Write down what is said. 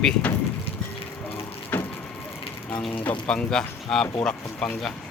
Oh, ng Pampanga, Porac, Pampanga.